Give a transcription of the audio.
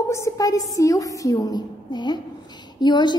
Como se parecia o filme, né? E hoje